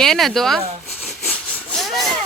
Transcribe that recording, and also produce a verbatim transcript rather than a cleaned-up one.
ಏನದು?